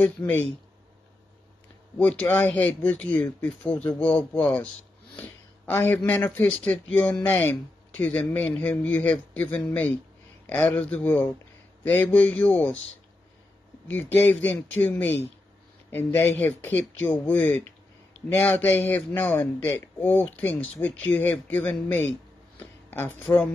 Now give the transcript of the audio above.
With me, which I had with you before the world was. I have manifested your name to the men whom you have given me out of the world. They were yours. You gave them to me, and they have kept your word. Now they have known that all things which you have given me are from